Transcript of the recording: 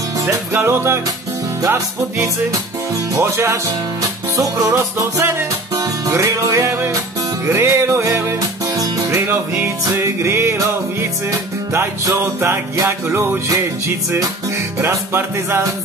Ten w galotach, ta w spódnicy, chociaż cukru rosną ceny. Grillujemy, grillujemy, grillownicy, grillownicy, tańczą tak jak ludzie dzicy. Raz partyzant.